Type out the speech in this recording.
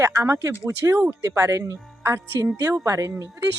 আমাকে বুঝেও উঠতে পারেননি আর চিনতেও পারেননি। যদি